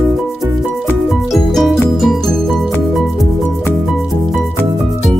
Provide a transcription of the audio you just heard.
(no speech)